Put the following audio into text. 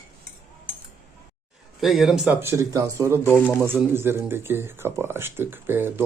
Ve yarım saat pişirdikten sonra dolmamızın üzerindeki kapağı açtık ve